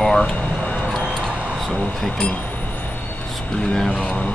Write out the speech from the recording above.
So we'll take and screw that on.